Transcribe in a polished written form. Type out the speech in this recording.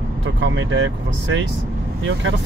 Trocar uma ideia com vocês. E eu quero